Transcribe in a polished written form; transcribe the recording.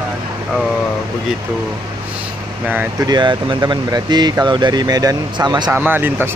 Oh, begitu. Nah, itu dia teman-teman. Berarti kalau dari Medan sama-sama lintas.